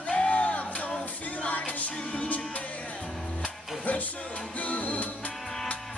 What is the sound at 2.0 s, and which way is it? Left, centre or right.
Music, left.